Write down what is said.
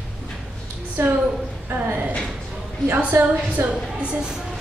So this is.